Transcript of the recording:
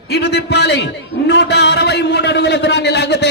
ఇటు తిప్పాలి. 163 అడుగుల దూరాన్ని లాగితే.